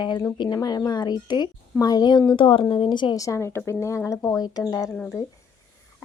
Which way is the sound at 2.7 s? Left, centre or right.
Left.